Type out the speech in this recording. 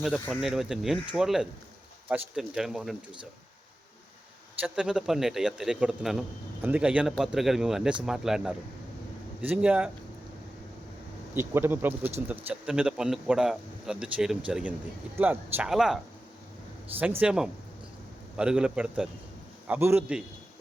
మీద పన్ను వేయడం అయితే నేను చూడలేదు. ఫస్ట్ టైం జగన్మోహన్ రెడ్డిని చూశాను. చెత్త మీద పన్ను వేయటం అయ్యా తెలియకొడుతున్నాను. అందుకే అయ్యన్న పాత్రుడు గారు మేము అనేసి మాట్లాడినారు. నిజంగా ఈ కూటమి ప్రభుత్వం వచ్చిన తర్వాత చెత్త మీద పన్ను కూడా రద్దు చేయడం జరిగింది. ఇట్లా చాలా సంక్షేమం పరుగులు పెడుతుంది, అభివృద్ధి.